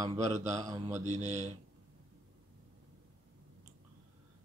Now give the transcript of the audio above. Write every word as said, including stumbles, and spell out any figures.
Berda em Medînê.